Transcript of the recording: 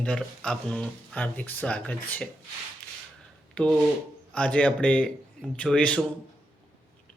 અંદર આપનું હાર્દિક સ્વાગત છે. તો આજે આપણે જોઈશું.